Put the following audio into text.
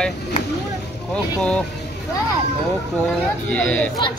Coco. Coco. Yeah.